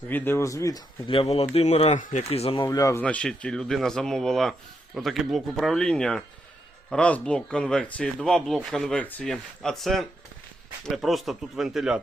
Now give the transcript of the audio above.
Відеозвіт для Володимира, який замовляв, значить, людина замовила отакий блок управління. Раз блок конвекції, два блок конвекції, а це просто тут вентилятор.